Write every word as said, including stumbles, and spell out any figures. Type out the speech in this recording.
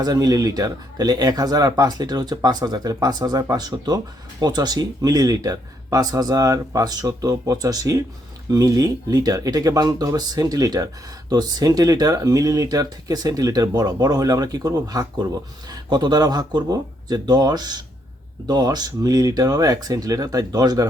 হাজার মিলিলিটার, তাহলে এক হাজার আর পাঁচ লিটার হচ্ছে পাঁচ হাজার, তাহলে পাঁচ হাজার পাঁচশত পঁচাশি মিলিলিটার, পাঁচ হাজার পাঁচশত পঁচাশি মিলিলিটার। এটাকে বানাতে হবে সেন্টিলিটার। তো সেন্টিলিটার মিলিলিটার থেকে সেন্টিলিটার বড়, বড় হলে আমরা কি করব? ভাগ করব। কত দ্বারা ভাগ করব? যে দশ দশ মিলিলিটার হবে এক সেন্টিলিটার, তাই দশ দ্বারা।